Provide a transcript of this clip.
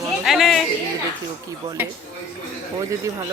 দেখি ও কি বলে। ও যদি ভালো।